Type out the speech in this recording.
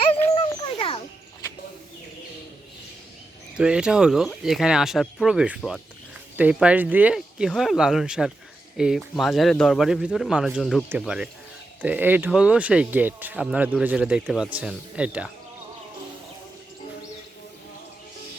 তো এটা হলো এখানে আসার প্রবেশ পথ। তো এই পাশ দিয়ে কি হয়, লালন শাহর এই মাজারের দরবারের ভিতরে মানুষজন ঢুকতে পারে। তো এইটা হলো সেই গেট, আপনারা দূরে যেটা দেখতে পাচ্ছেন এটা।